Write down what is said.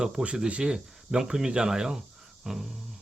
보시듯이 명품이잖아요.